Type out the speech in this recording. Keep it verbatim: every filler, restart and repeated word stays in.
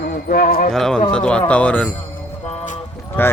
याला म्हणतात वातावरण. काय.